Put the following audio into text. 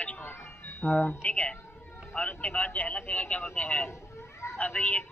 को। हाँ। ठीक है, और उसके बाद जो है ना तेरा क्या बोलते हैं, अभी ये।